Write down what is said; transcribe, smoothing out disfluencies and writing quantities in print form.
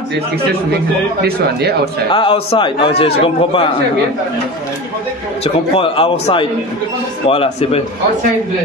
Excuse me. This one, yeah, outside. Ah, outside. Oh, je comprends pas. Je comprends outside. Voilà, c'est vrai. Outside.